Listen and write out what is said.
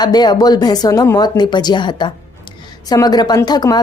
બે અબોલ ભેંસોના મોત નીપજ્યા હતા. સમગ્ર પંથકમાં.